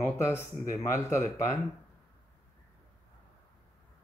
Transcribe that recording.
Notas de malta de pan.